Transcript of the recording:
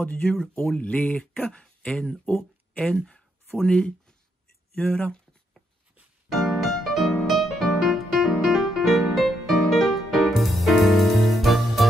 Jul och leka en och en får ni göra.